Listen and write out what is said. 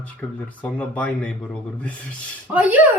Çıkabilir. Sonra Bye Neighbor olur bizim için. Hayır.